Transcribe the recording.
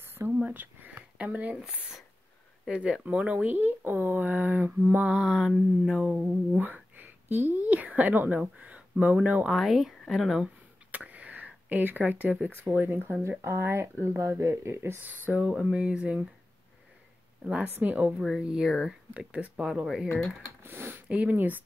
So much. Eminence. Is it Mono E or Mono E? I don't know. Mono I? I don't know. Age Corrective Exfoliating Cleanser. I love it. It is so amazing. It lasts me over a year. Like this bottle right here. I even used